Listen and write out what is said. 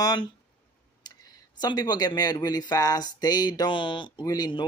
Some people get married really fast. They don't really know.